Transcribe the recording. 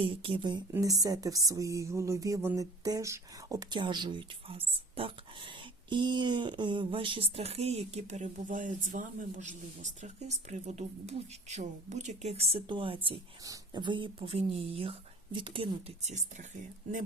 Які ви несете в своїй голові, вони теж обтяжують вас. Так? І ваші страхи, які перебувають з вами, можливо, страхи з приводу будь-чого, будь-яких ситуацій, ви повинні їх відкинути, ці страхи. Не